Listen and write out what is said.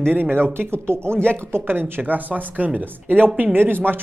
Entenderem melhor o que que eu tô, onde é que eu tô querendo chegar, são as câmeras. Ele é o primeiro smartphone.